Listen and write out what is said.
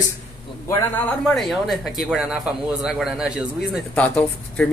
Guaraná lá do Maranhão, né? Aqui Guaraná famoso lá, Guaraná Jesus, né? Tá, então termina.